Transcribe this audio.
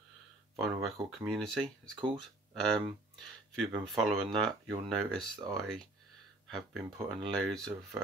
Vinyl Record Community, it's called. If you've been following that, you'll notice that I have been putting loads of